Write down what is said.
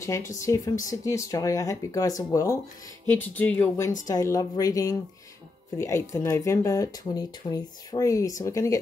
Enchantress here from Sydney, Australia. I hope you guys are well. Here to do your Wednesday love reading for the 8th of November 2023. So we're going to get